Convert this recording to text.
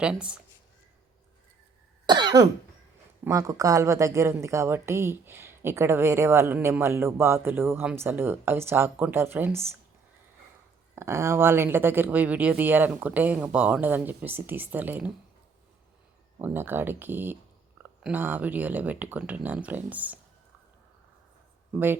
Friends. మాకు కాలువ దగ్గర ఉంది కాబట్టి ఇక్కడ వేరే వాళ్ళు నెమళ్ళు, బాతులు, హంసలు అవి సాక్కుంటారు ఫ్రెండ్స్. వాళ్ళ ఇంటి దగ్గరికి పోయి వీడియో తీయాలనుకుంటే ఇంకా బాగుండదని చెప్పేసి తీస్తలేను. ఉన్న కాడికి నా వీడియోలో పెట్టుకుంటున్నాను ఫ్రెండ్స్. బయట.